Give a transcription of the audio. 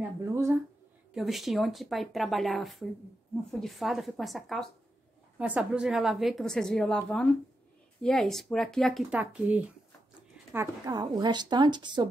Minha blusa, que eu vesti ontem para ir trabalhar, não fui de farda, fui com essa calça, com essa blusa eu já lavei, que vocês viram lavando. E é isso, por aqui, aqui tá aqui o restante que sobrou.